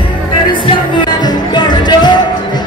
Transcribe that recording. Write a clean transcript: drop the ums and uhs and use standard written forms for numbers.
Let us stop for the corridor.